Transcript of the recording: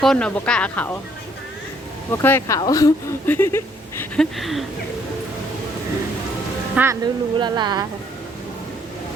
คนว่าบ่กล้าเขา บ่เคยเขา ຮ້ານຫຼູໆຫຼາໆ.